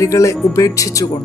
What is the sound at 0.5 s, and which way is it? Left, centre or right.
Speech, left.